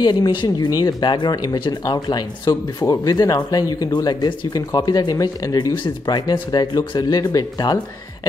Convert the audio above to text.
Animation, you need a background image and outline. So before, with an outline, you can do like this. You can copy that image and reduce its brightness so that it looks a little bit dull. And